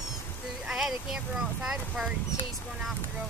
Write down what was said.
I had a camper outside the park chase one off the road.